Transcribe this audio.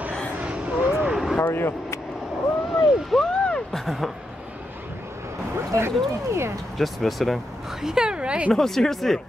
How are you? Oh my god! What are you doing here? Just visiting. Yeah, right. No, seriously.